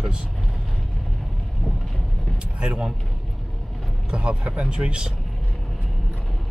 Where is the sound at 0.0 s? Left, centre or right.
Right.